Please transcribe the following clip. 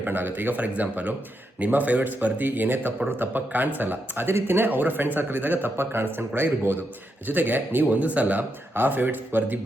Depend ಆಗುತ್ತೆ. ಈಗ for example, ನಿಮ್ಮ ಫೇವ್ರೇಟ್ ಸ್ಪರ್ಧಿ ಏನೇ ತಪ್ಪು ತಪ್ಪಾಗಿ ಕಾಣಿಸಲ್ಲ. ಅದೇ ರೀತಿನೇ ಅವರ ಫ್ರೆಂಡ್ ಸರ್ಕಲ್ ಇದ್ದಾಗ ತಪ್ಪಾಗಿ ಕಾಣಿಸ್ತಾನೆ ಕೂಡ ಇರ್ಬೋದು. ಜೊತೆಗೆ ನೀವು ಒಂದು ಸಲ ಆ ಫೇವ್ರೇಟ್ ಸ್ಪರ್ಧಿ.